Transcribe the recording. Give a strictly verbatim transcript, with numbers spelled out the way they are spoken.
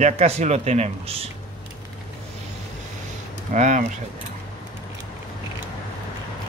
Ya casi lo tenemos. Vamos allá.